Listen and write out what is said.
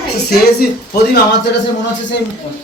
শেষ প্রদীপ, আমার তো এটা সে মনে হচ্ছে সেই।